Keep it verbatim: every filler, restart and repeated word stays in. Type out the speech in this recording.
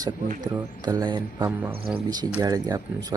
દર્શક મિત્રો, the lion ફાર્મમાં હું બીસી જાડેજા આપનું સ્વાગત.